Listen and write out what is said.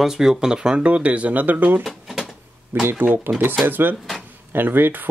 Once we open the front door, there is another door. We need to open this as well and wait.